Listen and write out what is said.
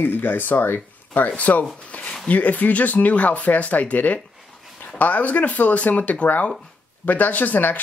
You guys, sorry. All right, so if you just knew how fast I did it, I was going to fill this in with the grout, but that's just an extra.